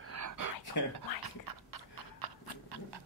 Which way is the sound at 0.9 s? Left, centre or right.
Right.